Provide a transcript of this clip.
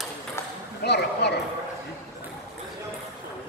Пара, пара.